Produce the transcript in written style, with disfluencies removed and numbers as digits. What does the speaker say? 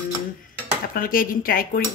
আপোনালোকে এদিন ট্ৰাই কৰিব।